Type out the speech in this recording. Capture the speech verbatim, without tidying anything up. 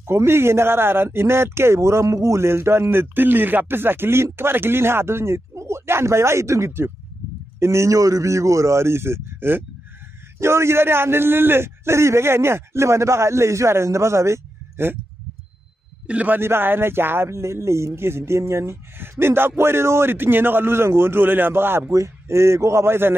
Komi kiit nekararan, inetkei ibur ak muguleldo netilil kabisa, clean, kibore clean heart inye, yani baibaitun kityo. Ininyoru biik kororise, eh? Nyoru chito nia le le ribegei nia, liponi mpaka le insurance nebo sobet, eh? Iliponi mpaka N H I F le le in case ndemioni. Nindakweri rorit inye nekalusen control en yombo kapkwen, eh, ko kaboisen.